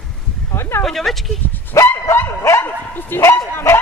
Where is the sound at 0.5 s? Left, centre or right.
Left.